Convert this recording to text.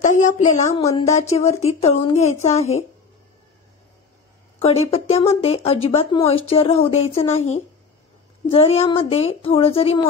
आता ही आपल्याला मंद आचेवरती तळून घ्यायचं आहे. कढीपत्त्यामध्ये अजिबात मॉइश्चर राहू द्यायचं नाही. जर यामध्ये थोडं जरी